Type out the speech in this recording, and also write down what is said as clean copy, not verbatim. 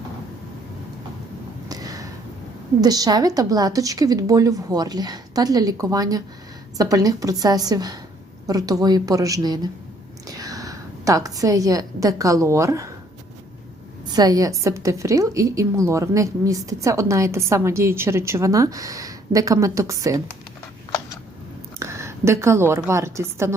Дешеві таблеточки від болю в горлі та для лікування запальних процесів ротової порожнини. Так, це є Декалор, це є Септефрил і Імулор. В них міститься одна і та сама діюча речовина – декаметоксин. Декалор вартість становить